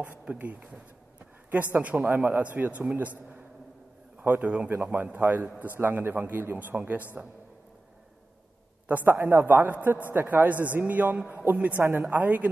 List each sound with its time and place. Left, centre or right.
0.2 s a man's voice: right
8.8 s a man's voice: right